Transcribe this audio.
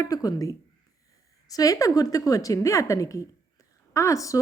పట్టుకుంది. శ్వేత గుర్తుకు వచ్చింది అతనికి. ఆ.